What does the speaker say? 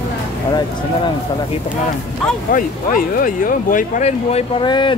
Alright, isa na lang, talakitok na lang. Oy, oy, oy, oy, buhay pa rin, buhay pa rin.